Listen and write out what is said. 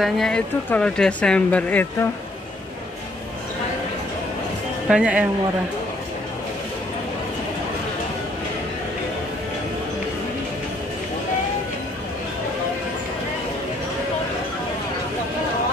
Biasanya itu kalau Desember itu banyak yang murah.